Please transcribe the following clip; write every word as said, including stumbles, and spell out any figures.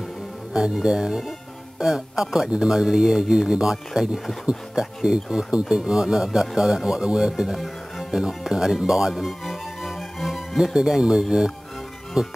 And uh, uh, I've collected them over the years, usually by trading for some statues or something like that. That's, I don't know what they're worth. They're, they're not. Uh, I didn't buy them. This again was uh, was.